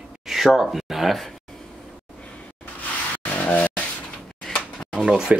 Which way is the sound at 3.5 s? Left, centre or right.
Left.